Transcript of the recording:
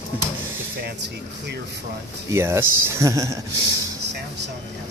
The fancy clear front. Yes. Samsung.